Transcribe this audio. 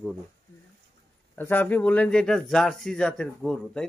গরু। আচ্ছা, আপনি বললেন যে এটা জার্সি জাতের গরু, তাই?